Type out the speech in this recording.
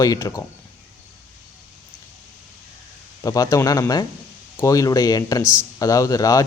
போய்கிட்டு இருக்கோம். இப்போ பார்த்தோம்னா நம்ம கோயிலுடைய என்ட்ரன்ஸ், அதாவது.